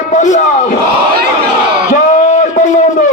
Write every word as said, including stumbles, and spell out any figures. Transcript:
Bangla, Joy Bangabandhu.